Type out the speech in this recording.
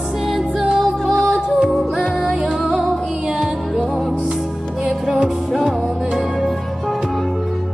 Siedzą, podumają i jak gość nieproszony.